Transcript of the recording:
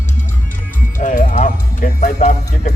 เอาเป็นไปตามกิจ